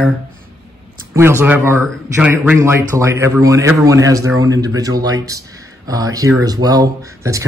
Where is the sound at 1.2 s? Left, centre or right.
Centre.